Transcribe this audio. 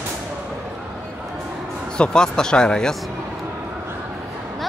So fast, Ashaira, yes? Not.